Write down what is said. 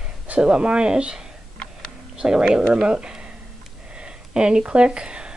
So what mine is, it's like a regular remote. And you click.